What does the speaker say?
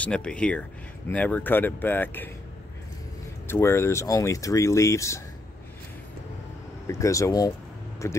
Snip it here. Never cut it back to where there's only 3 leaves, because it won't produce.